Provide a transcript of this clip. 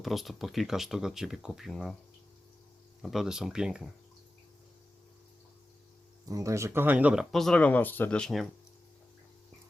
Prostu po kilka sztuk od Ciebie kupił, no. Naprawdę są piękne. Także kochani, dobra, pozdrawiam Was serdecznie.